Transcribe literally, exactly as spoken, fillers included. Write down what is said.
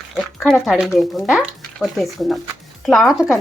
ఎక్కడ తడి లేకుండా ఒత్తేసుకుందాం. క్లాత్.